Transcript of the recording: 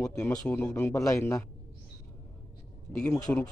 Niya masunog ng balay na. Di gyud magsunog.